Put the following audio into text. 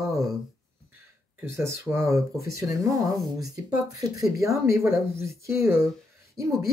Que ça soit professionnellement, hein, vous n'étiez pas très très bien, mais voilà, vous étiez immobile.